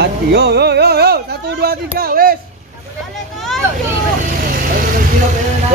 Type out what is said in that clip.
Yo yo yo yo, 1 2 3, wes.